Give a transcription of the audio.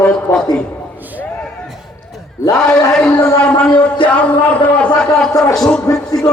বাতিল। লা ইলাহা ইল্লাল্লাহ মানে হচ্ছে আল্লাহর দেওয়া যাকাত ছাড়া সুদ ভিত্তিক।